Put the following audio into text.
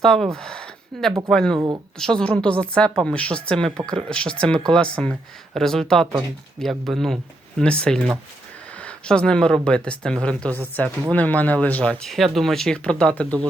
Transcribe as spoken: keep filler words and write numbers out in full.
Ставив я буквально, що з ґрунтозацепами, що з цими покри... що з цими колесами, результатом якби, ну, не сильно. Що з ними робити, з тим ґрунтозацепом? Вони в мене лежать. Я думаю, чи їх продати до.